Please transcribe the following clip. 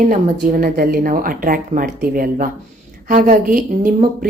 ನಮ್ಮ ಜೀವನದಲ್ಲಿ ನಾವು ಅಟ್ರ್ಯಾಕ್ಟ್ ಮಾಡ್ತೀವಿ ಅಲ್ವಾ? ಹಾಗಾಗಿ ನಿಮ್ಮ.